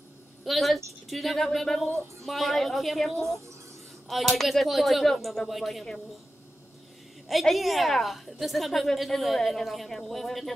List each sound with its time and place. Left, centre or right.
0.5 s a woman's voice: centre
3.1 s speech: right
4.1 s a woman's voice: centre
7.2 s a woman's voice: centre